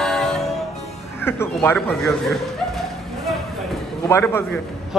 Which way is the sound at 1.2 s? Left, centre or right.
Centre.